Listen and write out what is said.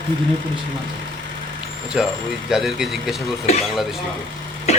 দুদিনের police remand চাইছি। আচ্ছা, ওই যাদেরকে জিজ্ঞাসা করছেন বাংলাদেশিকে,